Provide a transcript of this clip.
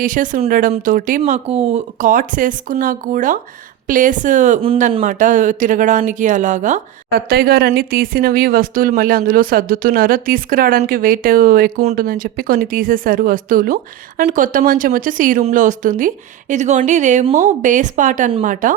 Spacious ఉండడంతో మాకు cots వేసుకున్నా కూడా ప్లేస్ ఉందన్నమాట తిరగడానికి. అలాగా అత్తయ్య గారు అన్ని తీసినవి వస్తువులు మళ్ళీ అందులో సర్దుతున్నారు. తీసుకురావడానికి వెయిట్ ఎక్కువ ఉంటుందని చెప్పి కొన్ని తీసేశారు వస్తువులు. అండ్ కొత్త మంచం వచ్చేసి ఈ రూమ్లో వస్తుంది. ఇదిగోండి, ఇదేమో బేస్ పార్ట్ అనమాట.